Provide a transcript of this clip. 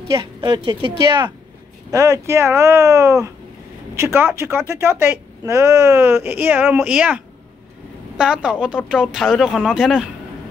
Chia chia chia chia chia rồi chỉ có cho tệ nữa ý một ý à ta tỏ ô tô trâu thở đâu còn nó thế nữa.